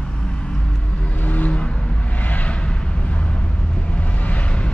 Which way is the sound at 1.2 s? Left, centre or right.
Left.